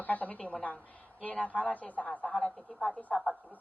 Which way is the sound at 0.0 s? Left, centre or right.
Left.